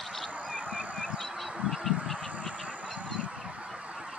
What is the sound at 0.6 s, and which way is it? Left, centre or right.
Goose, right.